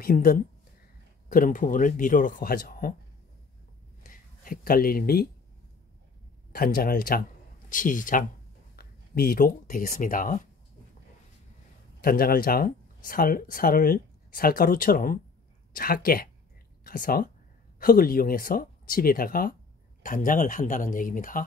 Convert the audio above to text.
힘든 그런 부분을 미로라고 하죠. 헷갈릴 미, 단장할 장, 치장, 미로 되겠습니다. 단장할 장, 살을 살가루처럼 작게 가서 흙을 이용해서 집에다가 단장을 한다는 얘기입니다.